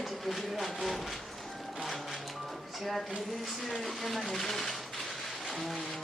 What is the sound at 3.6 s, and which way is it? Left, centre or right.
Speech, centre.